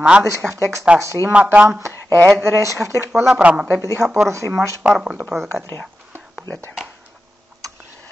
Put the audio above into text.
Ομάδες, είχα φτιάξει τα σήματα, έδρες, είχα φτιάξει πολλά πράγματα επειδή είχα πορωθεί, μου άρεσε πάρα πολύ το Pro 13 που λέτε.